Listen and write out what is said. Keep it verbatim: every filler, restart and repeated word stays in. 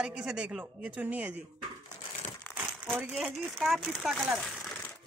बारीकी से देख लो, ये चुन्नी है जी। और ये है जी इसका पिस्ता कलर।